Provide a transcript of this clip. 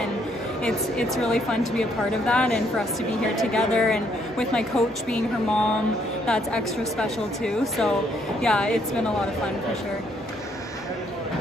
And it's really fun to be a part of that and for us to be here together, and with my coach being her mom, that's extra special too. So yeah, it's been a lot of fun for sure.